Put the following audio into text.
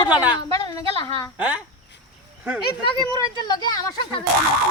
উঠলা না। বেড়া না গেলা হ্যাঁ। হ্যাঁ। এই মাগে মুরাদের লগে আমার সংসার।